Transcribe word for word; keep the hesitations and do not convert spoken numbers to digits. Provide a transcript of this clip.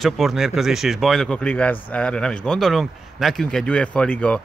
Csoportmérkőzés és Bajnokok Liga, erre nem is gondolunk. Nekünk egy UEFA Liga.